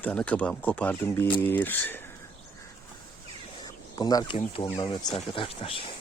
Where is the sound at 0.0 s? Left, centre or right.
Centre.